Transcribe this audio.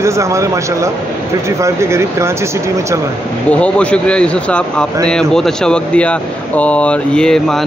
हमारे माशाल्लाह 55 के करीब कराची सिटी में चल रहे हैं। बहुत बहुत शुक्रिया यूसुफ साहब, आपने बहुत अच्छा वक्त दिया और ये।